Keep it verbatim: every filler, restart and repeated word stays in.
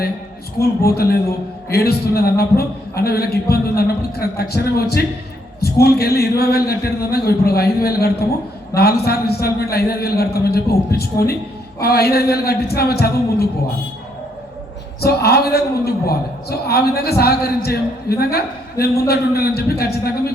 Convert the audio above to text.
School పోతలేదు, ఏడుస్తున్నది అన్నప్పుడు, అన్న వీళ్ళకి ఇబ్బంది ఉంది అన్నప్పుడు క- తక్షణమే వచ్చి స్కూల్కి వెళ్ళి ఇరవై వేలు కట్టేదన్నా ఇప్పుడు ఒక ఐదు వేలు కడతాము, నాలుగు సార్లు ఇన్స్టాల్మెంట్లు ఐదు ఐదు వేలు కడతామని చెప్పి ఒప్పించుకొని ఆ ఐదు ఐదు వేలు కట్టించిన ఆమె చదువు ముందుకు పోవాలి. సో ఆ విధంగా ముందుకు పోవాలి. సో ఆ విధంగా సహకరించే విధంగా నేను ముందట ఉంటానని చెప్పి ఖచ్చితంగా మీకు.